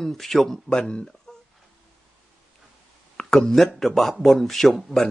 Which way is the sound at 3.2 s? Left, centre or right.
Centre.